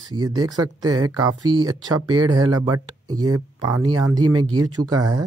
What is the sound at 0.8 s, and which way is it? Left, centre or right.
Speech, right.